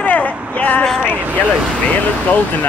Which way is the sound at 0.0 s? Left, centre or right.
Left.